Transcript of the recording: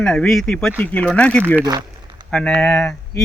20થી 25 kilo નાખી દો છો અને.